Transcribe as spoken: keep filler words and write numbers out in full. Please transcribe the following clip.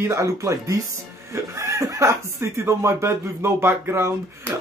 I look like this. Sitting on my bed with no background.